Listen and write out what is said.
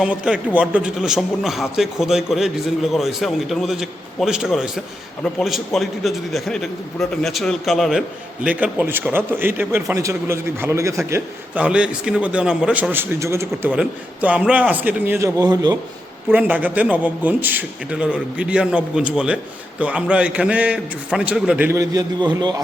চমৎকার একটি ওয়ার্ডরোব, যেটা হলো সম্পূর্ণ হাতে খোদাই করে ডিজাইনগুলো করা হয়েছে এবং এটার মধ্যে যে পলিশটা করা হয়েছে, আপনার পলিশের কোয়ালিটিটা যদি দেখেন, এটা কিন্তু পুরোটা ন্যাচারাল কালারের লেকার পলিশ করা। তো এই টাইপের ফার্নিচারগুলো যদি ভালো লেগে থাকে তাহলে স্ক্রিনের উপর দেওয়া নাম্বারে সরাসরি যোগাযোগ করতে পারেন। তো আমরা আজকে এটা নিয়ে যাব হলো পুরান ঢাকাতে নবাবগঞ্জ, এটা হলো বিডিআর নবাবগঞ্জ বলে। তো আমরা এখানে ফার্নিচারগুলো ডেলিভারি দিয়ে দিব হলো।